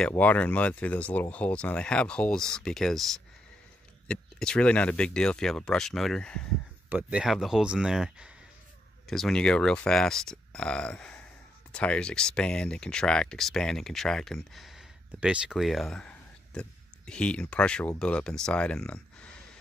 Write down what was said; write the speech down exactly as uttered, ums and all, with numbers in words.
Get water and mud through those little holes. Now they have holes because it, it's really not a big deal if you have a brushed motor, but they have the holes in there because when you go real fast, uh, the tires expand and contract, expand and contract, and the, basically uh, the heat and pressure will build up inside, and the